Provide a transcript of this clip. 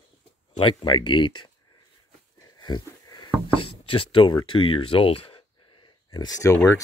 Like my gate. It's just over 2 years old and it still works.